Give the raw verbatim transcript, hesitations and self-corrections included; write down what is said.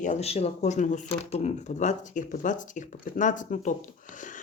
Я лишила кожного сорту по двадцять, яких по двадцять, яких по п'ятнадцять, ну тобто.